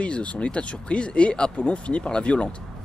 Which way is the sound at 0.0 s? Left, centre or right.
Left.